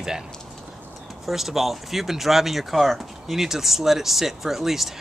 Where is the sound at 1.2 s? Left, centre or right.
Centre.